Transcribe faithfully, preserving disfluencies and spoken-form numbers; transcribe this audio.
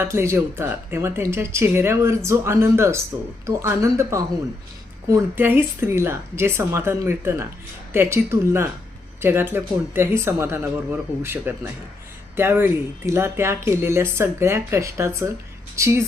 घरातले जेवतात तेव्हा त्यांच्या चेहऱ्यावर जो आनंद असतो, तो आनंद पाहून कोणत्याही स्त्रीला जे समाधान मिळतं ना, त्याची तुलना जगातल्या कोणत्याही समाधानाबरोबर होऊ शकत नाही. त्यावेळी तिला त्या केलेल्या सगळ्या कष्टाचं चीज.